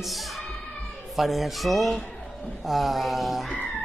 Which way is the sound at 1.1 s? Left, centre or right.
Centre.